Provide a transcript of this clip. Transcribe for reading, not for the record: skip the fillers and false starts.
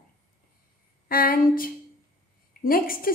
And next